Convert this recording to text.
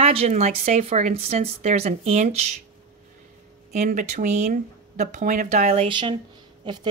Imagine, like, say for instance, there's an inch in between the point of dilation. If